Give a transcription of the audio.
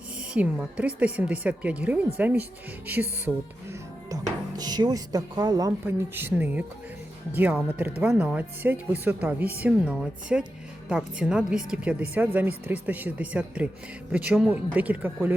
Сімма 375 гривень замість 600. Так, ще ось така лампа-нічник. Діаметр 12, висота 18. Так, ціна 250 замість 363. Причому декілька кольорів.